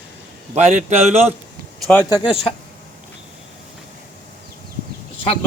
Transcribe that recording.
বাইরেরটা হলো 6 থেকে 7।